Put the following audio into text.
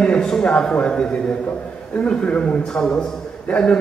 خصهم يعرفوا هاد les DDRK. الملك العمومي تخلص لأن.